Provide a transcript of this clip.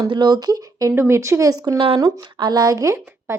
అందులోకి ఎండుమిర్చి వేసుకున్నాను. అలాగే.